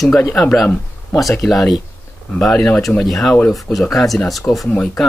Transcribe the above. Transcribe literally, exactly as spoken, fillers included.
Mchungaji Abraham Mwasakilali. Mbali na wachungaji hao waliofukuzwa kazi na Askofu Mwaikamba.